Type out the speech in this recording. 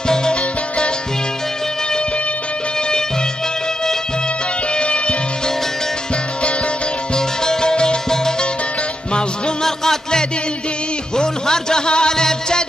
Mazlumlar katledildi hunharca Halepçe'de.